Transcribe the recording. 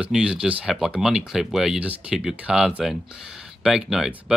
Usually just have like a money clip where you just keep your cards and banknotes.